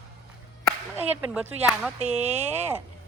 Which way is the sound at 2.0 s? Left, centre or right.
Centre.